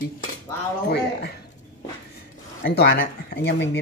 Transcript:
Vào đâu đấy. Anh Toàn ạ, anh em mình.